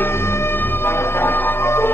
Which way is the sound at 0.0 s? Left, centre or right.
Left.